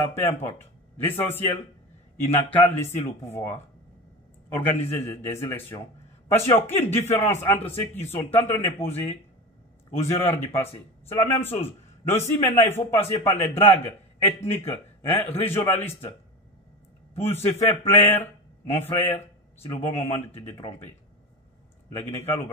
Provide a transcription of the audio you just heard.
Peu importe. L'essentiel, il n'a qu'à laisser le pouvoir, organiser des élections. Parce qu'il n'y a aucune différence entre ceux qui sont en train de poser aux erreurs du passé. C'est la même chose. Donc si maintenant il faut passer par les dragues ethniques, hein, régionalistes, pour se faire plaire, mon frère, c'est le bon moment de te détromper. La Guinée.